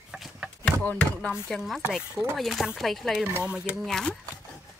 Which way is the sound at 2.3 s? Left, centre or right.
Centre.